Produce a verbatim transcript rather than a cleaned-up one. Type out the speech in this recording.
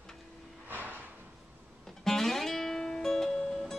(no speech)